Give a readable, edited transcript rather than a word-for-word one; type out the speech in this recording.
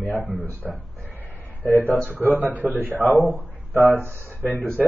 Merken müsste. Dazu gehört natürlich auch, dass wenn du